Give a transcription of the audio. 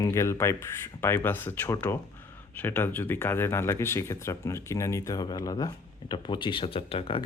Angle pipe আছে ছোট, সেটা যদি কাজে না লাগে সেক্ষেত্রে আপনার কিনে নিতে হবে আলাদা। এটা 25,000 টাকা।